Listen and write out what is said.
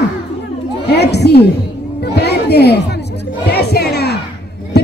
6, 5, 4.